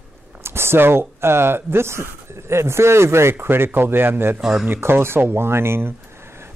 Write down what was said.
So this is very, very critical then that our mucosal lining